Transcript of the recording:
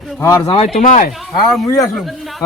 আর জামাই তোমায়? হ্যাঁ, মুই আসলাম।